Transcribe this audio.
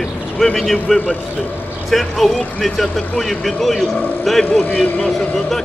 Ви мені вибачте, це аукнеться такою бідою, дай Бог, і наша задача.